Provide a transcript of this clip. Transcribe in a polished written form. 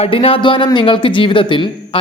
കഠിനാധ്വാനം നിങ്ങൾക്ക് ജീവിതത്തിൽ